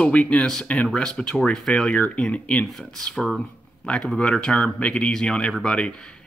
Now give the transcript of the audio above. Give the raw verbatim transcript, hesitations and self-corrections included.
Weakness and respiratory failure in infants. For lack of a better term, make it easy on everybody.